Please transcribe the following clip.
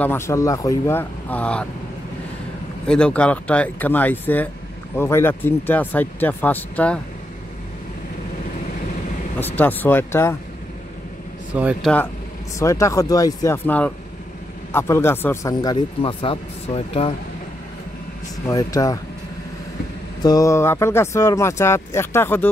মাশাআল্লাহ কইবা। আর এই দেখউক্কা আরেকটা এখানো আইছে, ও পাইলা তিনটা, চাইরটা, পাঁচটা, পাঁচটা, ছয়টা, ছয়টা, ছয়টা কদু আইছে আপনার আপেল গাছর সাঙ্গারিত মাচাত, ছয়টা, ছয়টা। তো আপেল গাছর মাচাত একটা কদু।